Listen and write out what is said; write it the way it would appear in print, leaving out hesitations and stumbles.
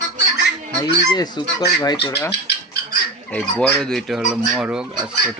এই যে চুপ কর ভাই তোরা। এই বড় দুইটা হলো মরগ আর ছোট।